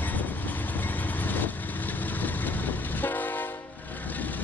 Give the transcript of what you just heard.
(no speech)